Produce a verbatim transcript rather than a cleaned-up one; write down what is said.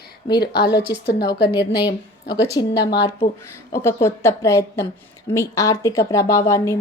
మీరు ఆలోచిస్తున్న ఒక నిర్ణయం, ఒక చిన్న మార్పు, ఒక కొత్త ప్రయత్నం మీ ఆర్థిక ప్రభావాన్ని.